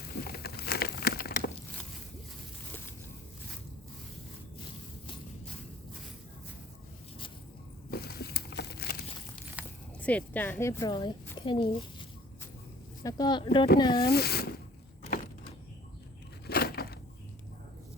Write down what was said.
เสร็จจ้ะเรียบร้อยแค่นี้ แล้วก็รดน้ำ